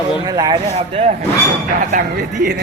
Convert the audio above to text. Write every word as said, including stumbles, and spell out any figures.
ผมหลายๆนะครับเด้อมาตั้งเวที.